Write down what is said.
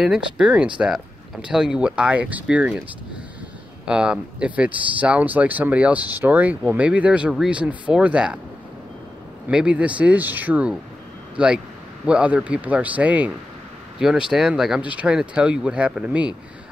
Didn't experience that. I'm telling you what I experienced. If it sounds like somebody else's story, well, maybe there's a reason for that. Maybe this is true, like what other people are saying. Do you understand? Like, I'm just trying to tell you what happened to me.